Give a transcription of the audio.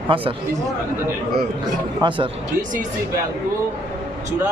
ಹಾಂ ಸರ್, ಹಾಂ sir. DCC bank.